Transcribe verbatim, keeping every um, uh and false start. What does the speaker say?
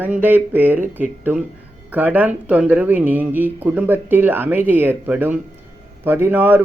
குழந்தை பேறு கிட்டும். கடன் தொந்தரவு நீங்கி குடும்பத்தில் அமைதி ஏற்படும். பதினாறு.